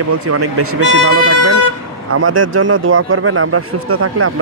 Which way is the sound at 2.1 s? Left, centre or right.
Right.